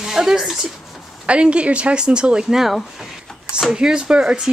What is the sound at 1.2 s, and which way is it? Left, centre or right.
Speech, right.